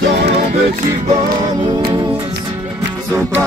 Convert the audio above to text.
To by ci pomóc.